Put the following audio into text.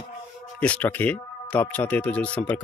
Stock है, तो आप चाहते हैं तो जरूर संपर्क।